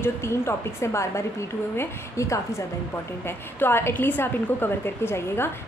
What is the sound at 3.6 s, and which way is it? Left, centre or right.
A woman's voice, left.